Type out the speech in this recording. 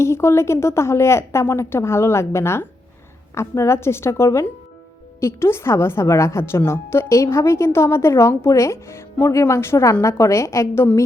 মিহি করলে কিন্তু তাহলে তেমন একটা ভালো লাগবে না। আপনারা চেষ্টা করবেন একটু সাবা সাবা রাখার জন্য। তো এইভাবেই কিন্তু আমাদের রংপুরে মুরগির মাংস রান্না করে, একদম।